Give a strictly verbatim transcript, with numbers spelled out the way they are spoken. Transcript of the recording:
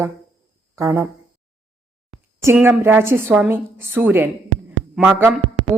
കാണാം. ചിങ്ങം രാശിസ്വാമി സൂര്യൻ. മകം.